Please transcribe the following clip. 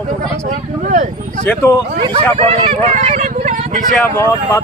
আছে। সে তো নেশা করে, নেশা মদ বা।